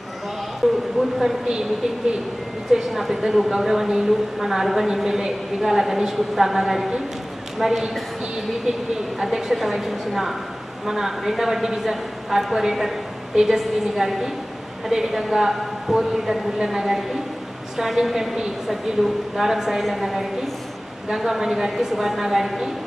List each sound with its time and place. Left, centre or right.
0.6 s a woman's voice: centre
1.5 s a woman's voice: centre
2.7 s a woman's voice: centre
9.2 s a woman's voice: centre